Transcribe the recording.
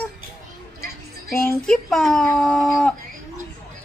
Thank you po.